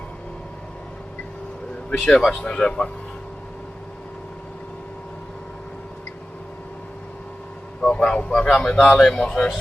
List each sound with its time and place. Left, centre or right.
1.9 s speech: centre
7.8 s a sound: centre
9.1 s speech: centre